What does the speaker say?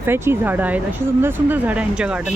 चाफ्याची झाडं आहेत. अशी सुंदर सुंदर झाडं यांच्या गार्डन.